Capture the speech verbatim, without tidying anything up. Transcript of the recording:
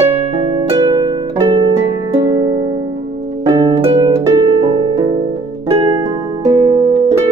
(no speech)